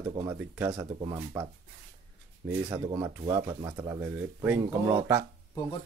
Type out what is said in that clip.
1,3, 1,4. Ini 1,2 buat master lele pring kemlotak. Bongko.